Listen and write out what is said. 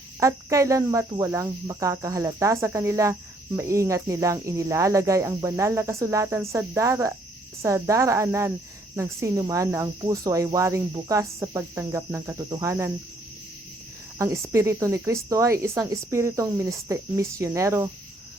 At kailanmat walang makakahalata sa kanila, maingat nilang inilalagay ang banal na kasulatan sa daraanan ng sinuman na ang puso ay waring bukas sa pagtanggap ng katotohanan. Ang Espiritu ni Kristo ay isang espiritong misyonero.